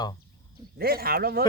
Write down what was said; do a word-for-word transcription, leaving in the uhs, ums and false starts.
เด้ถามแล้วเบิ่ง.